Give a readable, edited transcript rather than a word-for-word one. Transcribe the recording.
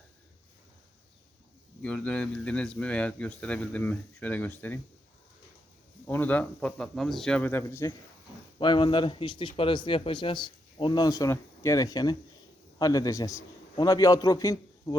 Gördürebildiniz mi veya gösterebildim mi? Şöyle göstereyim. Onu da patlatmamız icap edebilecek. Bu hayvanları iç dış paraziti yapacağız. Ondan sonra gerekeni halledeceğiz. Ona bir atropin.